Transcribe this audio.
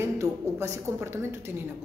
U pa si komportamentu tene na bo.